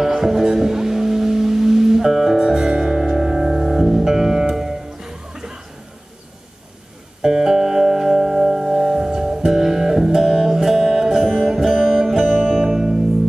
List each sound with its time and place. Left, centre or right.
0.0 s music: centre
7.2 s music: centre